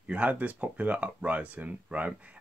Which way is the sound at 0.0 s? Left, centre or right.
Right.